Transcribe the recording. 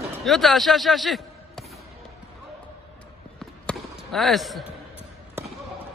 よった、足足足。ナイス。